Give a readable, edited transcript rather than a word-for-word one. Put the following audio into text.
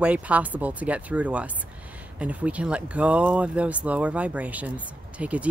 Way possible to get through to us. And if we can let go of those lower vibrations, take a deep